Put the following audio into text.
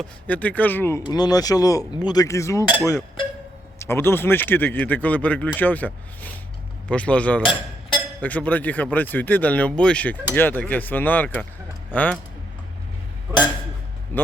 Я тобі кажу, воно почало, був такий звук, поняв. А потім смички такі, ти коли переключався, пішла жара. Так що, братіха, працюй. Ти дальнобойщик, я таке свинарка. А?